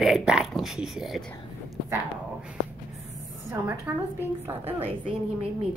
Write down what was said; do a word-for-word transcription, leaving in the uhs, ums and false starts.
Bed packing, she said. So, Somatron was being slightly lazy and he made me